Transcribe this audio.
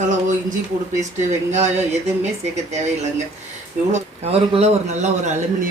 அளவோ இஞ்சி பூடு பேஸ்ட்டு, வெங்காயம் எதுவுமே சேர்க்க தேவையில்லைங்க. இவ்வளோ கவருக்குள்ளே ஒரு நல்ல ஒரு அலுமினியம்.